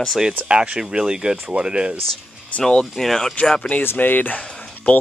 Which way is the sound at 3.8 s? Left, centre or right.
Left.